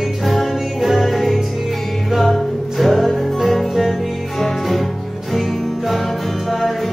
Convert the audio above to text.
เธอนี่ไงที่รักเธอนั้นเป็นเทพีสถิตอยู่ที่กลางใจ